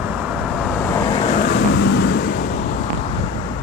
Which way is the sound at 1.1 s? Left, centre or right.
Left.